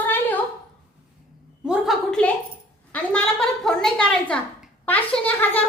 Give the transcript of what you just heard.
राहिले हो, मूर्ख कुठले. आणि मला परत फोन नाही करायचा. 500 ने 1000.